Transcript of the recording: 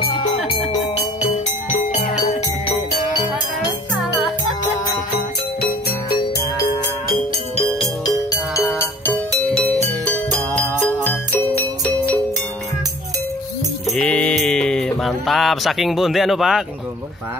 Nggih, mantap. Saking pundi anu, Pak? Gombong, Pak.